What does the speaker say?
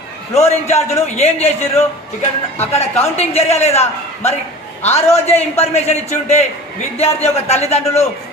Floor ఇన్ఛార్జీలు ఏం చేసిర్రు? అక్కడ కౌంటింగ్ జరగలేదా? మరి ఆ రోజే ఇన్ఫర్మేషన్ ఇచ్చి ఉంటే విద్యార్థి యొక్క తల్లిదండ్రులు